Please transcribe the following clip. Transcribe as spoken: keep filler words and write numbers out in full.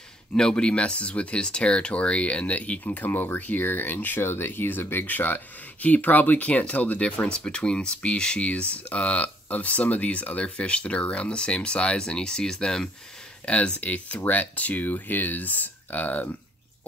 nobody messes with his territory and that he can come over here and show that he's a big shot. He probably can't tell the difference between species uh, of some of these other fish that are around the same size, and he sees them as a threat to his um,